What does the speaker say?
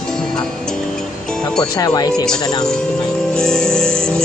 นะครับ แล้วกดแช่ไว้เสียงก็จะดังขึ้นมา